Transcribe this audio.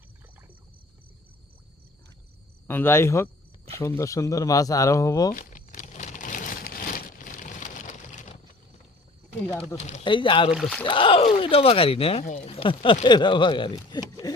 যাই হোক, সুন্দর সুন্দর মাছ আরো হবো। এই যে আরো দশ, এটা বাগারি না, এটা বাগারি।